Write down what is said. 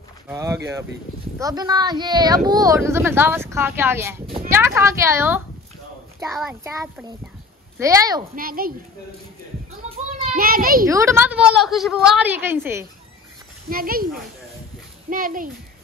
आ गया अभी। तो अभी ना ये अबू और मुजम्मिल दावत खा के आ गए हैं। क्या खा के आए हो? चावल, चार पड़े था। ले आए हो? मैं गई, मैं गई। झूठ मत बोलो, खुशबू आ रही है कहीं से। मैं गई, मैं गई।